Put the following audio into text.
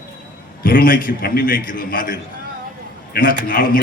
பெருமைக்கு பண்ணி மேய்க்கிறது மாதிரி இருக்கும். எனக்கு 4 மொழி.